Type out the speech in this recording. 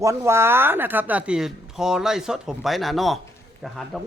วันวานะครับนะ ตี้ผ่อไลฟ์สดผมไปนะเนาะ จะหันตรง